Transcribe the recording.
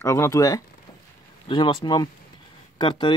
Ale ona tu je, protože vlastně mám kartery.